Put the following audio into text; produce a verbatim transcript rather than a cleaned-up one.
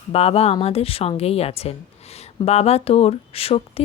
বাবা আমাদের সঙ্গেই আছেন। বাবা তোর শক্তি।